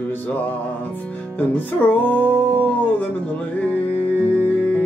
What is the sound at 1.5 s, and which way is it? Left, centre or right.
Music, left.